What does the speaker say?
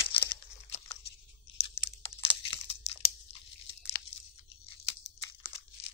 (no speech)